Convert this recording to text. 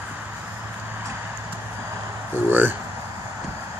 Anyway.